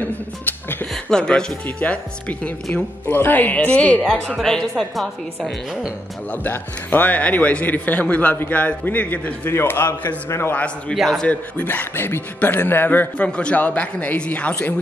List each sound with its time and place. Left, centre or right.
1.1 s speech: centre
1.8 s speech: left
3.1 s speech: left
4.4 s speech: centre
6.3 s speech: left
9.5 s a man's voice: left
10.5 s a man's voice: left